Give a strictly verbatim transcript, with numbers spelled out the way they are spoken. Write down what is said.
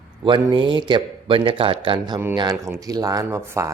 วันนี้เก็บบรรยากาศการทำงานของที่ร้านมาฝาก